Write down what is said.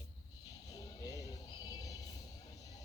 Hey.